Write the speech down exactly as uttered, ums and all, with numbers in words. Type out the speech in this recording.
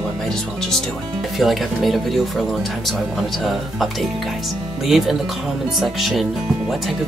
I might as well just do it. I feel like I haven't made a video for a long time, so I wanted to update you guys. Leave in the comment section what type of